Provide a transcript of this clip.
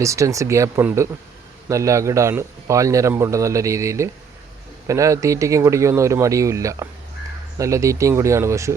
Distance ഗ്യാപ്പുണ്ട്. നല്ല അകിടാണ്, പാൽ ഞരമ്പുണ്ട് നല്ല രീതിയിൽ. പിന്നെ തീറ്റയ്ക്കും കുടിക്കുമൊന്നും ഒരു മടിയുമില്ല. നല്ല തീറ്റയും കൂടിയാണ് പശു.